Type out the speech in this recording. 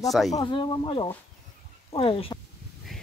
Dá pra fazer uma maior. Olha.